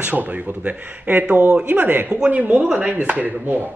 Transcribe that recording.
しょうということで、今ね、ここに物がないんですけれども、